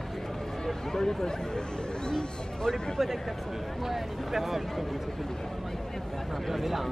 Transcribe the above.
On est plus potes avec personne. Ouais. Plus personne.